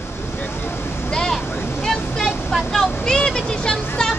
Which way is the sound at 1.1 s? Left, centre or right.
Centre.